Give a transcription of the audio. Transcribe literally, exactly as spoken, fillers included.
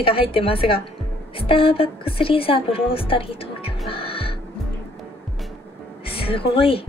が入ってますが、スターバックスリザーブロースタリー東京。わすごい。